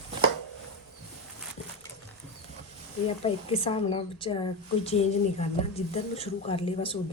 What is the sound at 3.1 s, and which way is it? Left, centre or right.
A woman's voice, centre.